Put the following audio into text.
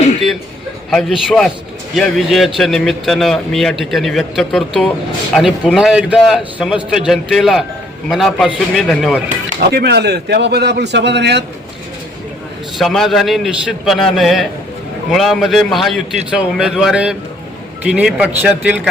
करतील हा विश्वास या विजयाच्या निमित्तानं मी या ठिकाणी व्यक्त करतो आणि पुन्हा एकदा समस्त जनतेला मनापासून मी धन्यवाद देतो. ते मिळालं त्याबाबत आपण समाधानी आहात? समाधानी निश्चितपणाने. मुळामध्ये महायुतीचा उमेदवार आहे, तिन्ही पक्षातील.